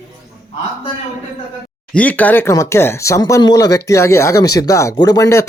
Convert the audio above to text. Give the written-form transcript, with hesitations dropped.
ಆಗ್ತಾನೆ ಹುಟ್ಟಿರ್ತಕ್ಕಂಥ. ಈ ಕಾರ್ಯಕ್ರಮಕ್ಕೆ ಸಂಪನ್ಮೂಲ ವ್ಯಕ್ತಿಯಾಗಿ ಆಗಮಿಸಿದ್ದ ಗುಡಿಬಂಡೆ.